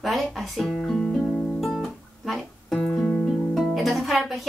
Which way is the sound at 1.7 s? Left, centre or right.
Centre.